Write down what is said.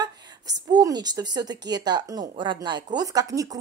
Вспомнить, что все-таки это, ну, родная кровь, как ни крути.